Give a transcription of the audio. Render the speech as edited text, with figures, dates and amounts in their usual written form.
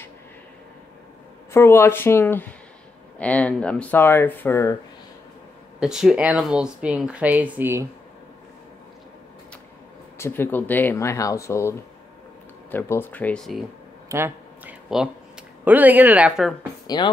for watching, and I'm sorry for the two animals being crazy. Typical day in my household. They're both crazy. Yeah. Well, who do they get it after? You know?